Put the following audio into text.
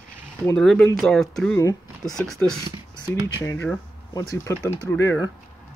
When the ribbons are through the 6-disc CD changer, once you put them through there,